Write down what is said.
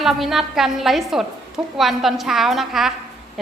เรามีนัดกันไลฟ์สดทุกวันตอนเช้านะคะ